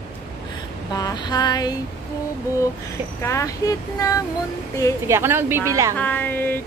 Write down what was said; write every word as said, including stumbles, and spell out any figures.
Bahay kubo, kahit na munti. Sige, ako na magbibilang. Bahay.